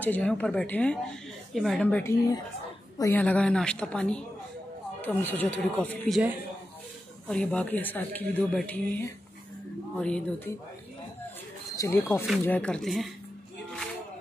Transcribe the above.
बच्चे जो है ऊपर बैठे हैं, ये मैडम बैठी हैं और यहाँ लगा है नाश्ता पानी, तो हमने सोचा थोड़ी कॉफ़ी पी जाए। और ये बाकी साथ की भी दो बैठी हुई हैं और ये दो तीन। तो चलिए कॉफ़ी एंजॉय करते हैं।